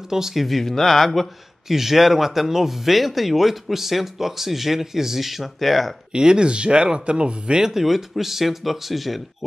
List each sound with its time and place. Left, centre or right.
0.1 s speech: centre
0.4 s speech: centre
1.7 s speech: centre
6.1 s speech: right
7.6 s speech: centre